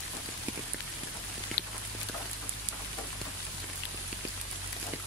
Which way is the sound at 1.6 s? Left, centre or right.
Left.